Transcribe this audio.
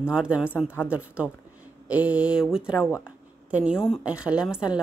النهارده مثلا تحضر فطار وتروق. تاني يوم خليها مثلا.